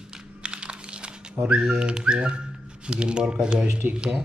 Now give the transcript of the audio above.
और ये एक गिम्बल का जॉयस्टिक है।